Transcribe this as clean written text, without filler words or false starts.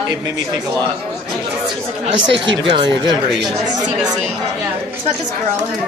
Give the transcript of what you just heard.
It made me think a lot. I say keep going. You're doing pretty good. CBC. Yeah. It's about this girl who